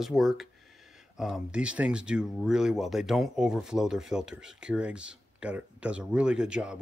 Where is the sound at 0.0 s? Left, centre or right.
Centre.